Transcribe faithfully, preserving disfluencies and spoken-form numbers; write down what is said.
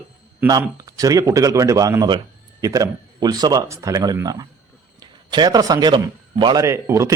നാം ചെറിയ കുട്ടികൾക്ക് വേണ്ടി വാങ്ങുന്നത് ഇത്തരം ഉത്സവ സ്ഥലങ്ങളിൽ നിന്നാണ്. ക്ഷേത്ര സങ്കേതം വളരെ വൃത്തി.